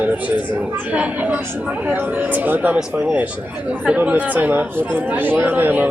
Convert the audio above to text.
Najlepsze jedzenie. Ale tam jest fajniejsze. W podobnych cenach, no to no ja wiem, ale.